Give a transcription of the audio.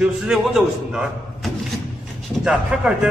지금 선생님 혼자 오고 있습니다. 자, 탈 때.